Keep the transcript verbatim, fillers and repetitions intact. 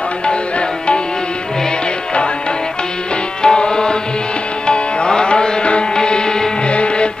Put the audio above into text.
रंगी मेरे तन की चोली, रंग रंगी मेरे।